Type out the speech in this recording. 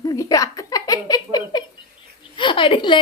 अरे.